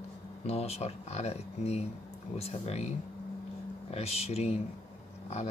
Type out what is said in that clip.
12 على 72، 20 على.